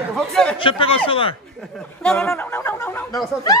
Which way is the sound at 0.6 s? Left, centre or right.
Centre.